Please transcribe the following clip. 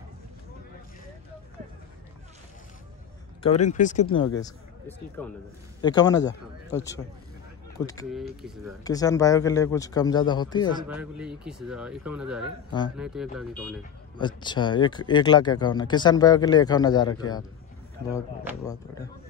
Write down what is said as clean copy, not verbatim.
Covering fees कितनी होगी इसकी? इसकी 51,000। 51,000? हाँ। अच्छा, कुछ 21,000। किसान भाइयों के लिए कुछ कम ज़्यादा होती है? किसान भाइयों के लिए 21,000, 51,000 है। हाँ। नहीं तो 1,51,000 है। अच्छा, 1,51,000 है। किसान भाइयों के लिए 51,000 रखिए आप। बहुत बढ़िया, बहुत बढ़िया।